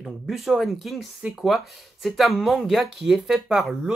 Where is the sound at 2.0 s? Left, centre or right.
Centre.